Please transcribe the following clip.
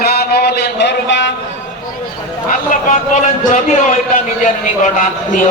আল্লাহ পাক বলেন, যদিও এটা নিজের নিকট আত্মীয়।